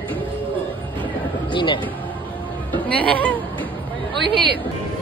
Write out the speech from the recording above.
いいね。ねえ、おいしい。